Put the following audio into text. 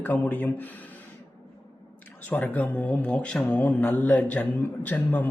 முடியும்? ஸ்வர்க்கமோ மோட்சமோ நல்ல ஜன்மமோ.